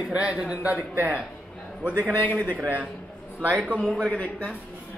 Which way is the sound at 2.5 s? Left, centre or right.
Right.